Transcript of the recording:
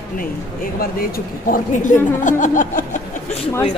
नहीं, एक बार दे चुकी और नहीं लेना।